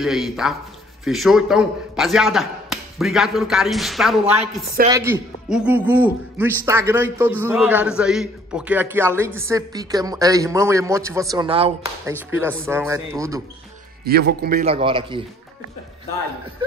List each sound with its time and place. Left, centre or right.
0.0 s a man's voice: centre
4.4 s a woman's voice: centre
14.0 s a man's voice: right